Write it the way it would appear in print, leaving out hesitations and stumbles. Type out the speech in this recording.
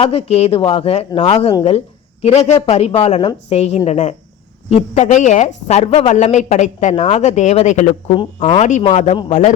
ராகு கேதுவாக நாகங்கள் கிரக பரிபாலனம் செய்கின்றன. இத்தகைய சர்வ வல்லமை படைத்த நாக தேவதைகளுக்கும் ஆடி மாதம் வளர்.